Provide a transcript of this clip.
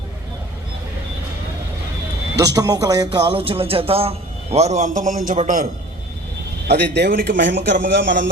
దుష్టమూకల యొక్క ఆలోచనల చేత వారు అంతమొందించబడ్డారు. అది దేవునికి మహిమకరముగా మనందరి.